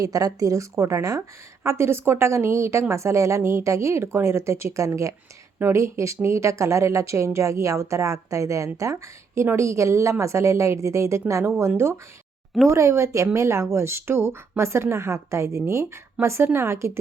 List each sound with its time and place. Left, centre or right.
0.0 s speech: right
1.6 s speech: right
12.6 s speech: right